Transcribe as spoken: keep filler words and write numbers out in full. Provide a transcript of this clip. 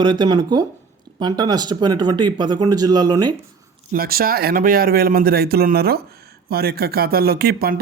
ఎవరైతే మనకు పంట నష్టపోయినటువంటి ఈ పదకొండు జిల్లాల్లోని లక్ష ఎనభై ఆరు వేల మంది రైతులు ఉన్నారో వారి యొక్క ఖాతాల్లోకి పంట.